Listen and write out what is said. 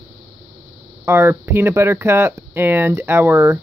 Our peanut butter cup and our